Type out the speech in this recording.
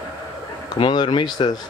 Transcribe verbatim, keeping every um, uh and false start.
¿Cómo dormiste?